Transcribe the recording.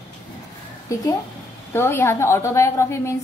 ठीक है, तो यहाँ पे ऑटोबायोग्राफी मीन्स।